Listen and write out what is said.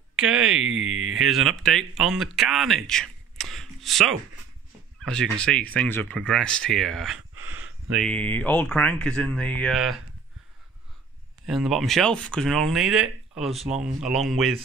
Okay, here's an update on the Karnage. So, as you can see, things have progressed here. The old crank is in the bottom shelf because we don't need it, along with